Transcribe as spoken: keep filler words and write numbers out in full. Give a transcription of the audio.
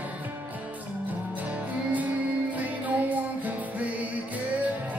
Mm, ain't no one can fake it.